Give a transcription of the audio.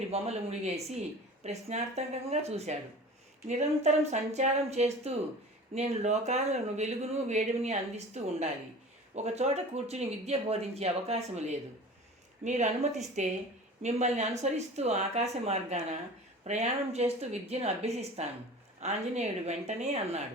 బొమ్మలు ముడివేసి ప్రశ్నార్థకంగా చూశాడు. నిరంతరం సంచారం చేస్తూ నేను లోకాలను వెలుగును వేడిమిని అందిస్తూ ఉండాలి. ఒకచోట కూర్చుని విద్య బోధించే అవకాశం లేదు. మీరు అనుమతిస్తే మిమ్మల్ని అనుసరిస్తూ ఆకాశ మార్గాన ప్రయాణం చేస్తూ విద్యను అభ్యసిస్తాను, ఆంజనేయుడు వెంటనే అన్నాడు.